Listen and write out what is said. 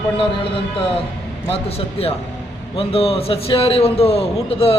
ಅಣ್ಣವ್ರು ಹೇಳಿದಂಥ ಮಾತು ಸತ್ಯ. ಒಂದು ಸಸ್ಯಾಹಾರಿ ಒಂದು ಊಟದ.